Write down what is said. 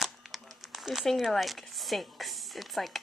Your finger like sinks. It's like